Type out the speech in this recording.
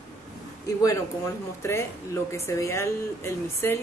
Y bueno, como les mostré, lo que se veía el micelio.